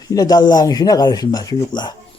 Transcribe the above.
Yine dallağın işine karışılmaz çocuklar.